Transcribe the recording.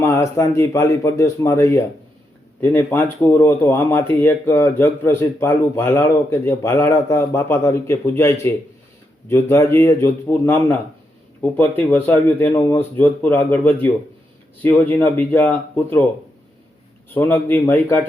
આસ્તાનજી પાલી પ્રદેશમાં રહ્યા. તેને પાંચ કુંવરો હતો. આમાંથી એક જગપ્રસિદ્ધ પાલુ ભાલાળો કે જે ભાલાળા બાપા તરીકે પૂજાય છે. જોધાજીએ જોધપુર નામના ઉપરથી વસાવ્યું. તેનો વંશ જોધપુર આગળ વધ્યો. સિંહોજીના બીજા પુત્રો સોનકજી મહીકાંઠે.